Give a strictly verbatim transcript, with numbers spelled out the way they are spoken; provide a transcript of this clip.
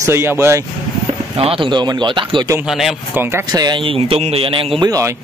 xê a bê. Đó, thường thường mình gọi tắt rồi chung thôi anh em. Còn các xe như dùng chung thì anh em cũng biết rồi.